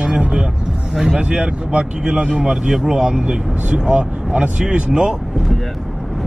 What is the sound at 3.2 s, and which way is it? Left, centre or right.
Speech, right.